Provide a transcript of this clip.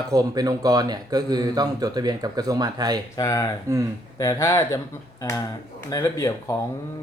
คมเป็นองค์กรเนี่ยก็คือต้องจดทะเบียนกับกระทรวงมหาดไทย ใช่ อืม แต่ถ้าจะ ในระเบียบของ